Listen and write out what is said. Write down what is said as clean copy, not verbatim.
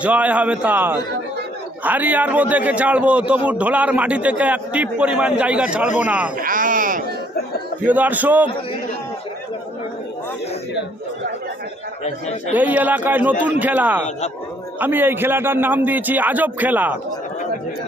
জয় হবে তার। হারিয়ে আরবো দেখে ছাড়বো, তবু ঢোলার মাটি থেকে এক টিপ পরিমাণ জায়গা ছাড়বো না। প্রিয় দর্শক, এই এলাকায় নতুন খেলা, আমি এই খেলাটার নাম দিয়েছি আজব খেলা।